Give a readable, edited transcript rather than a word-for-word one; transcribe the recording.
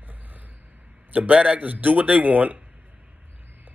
The bad actors do what they want.